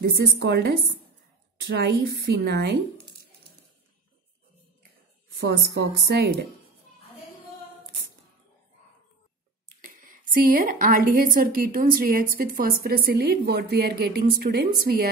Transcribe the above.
This is called as triphenyl phosphoxide. See here, aldehydes or ketones reacts with phosphorus ylide. What we are getting, students? We